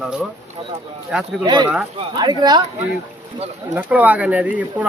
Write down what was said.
యాత్రికులు కూడా ఈ నక్కల వాగు అనేది ఎప్పుడు.